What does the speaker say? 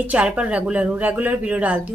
Channel पर regular हूँ, regular video डालती हूँ।